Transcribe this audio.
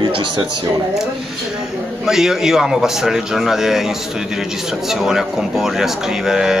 Registrazione. Ma io amo passare le giornate in studio di registrazione, a comporre, a scrivere.